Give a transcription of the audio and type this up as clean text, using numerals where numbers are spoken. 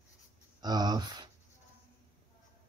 Of.